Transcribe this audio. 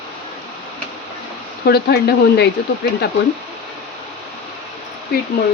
थोडं थंड होऊन द्यायचं, तोपर्यंत आपण पीठ मळून.